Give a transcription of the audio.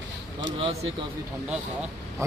कल रात से काफ़ी ठंडा था।